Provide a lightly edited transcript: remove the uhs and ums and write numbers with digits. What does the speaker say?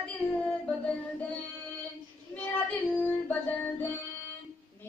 दिल बदल दे, मेरा दिल बदल दे।